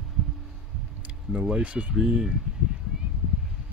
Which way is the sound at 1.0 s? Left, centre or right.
Right.